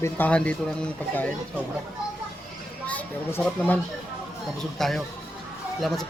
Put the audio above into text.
Bentahan dito ng pagkain, sobra. Pero masarap naman. Nabusog tayo. Salamat sa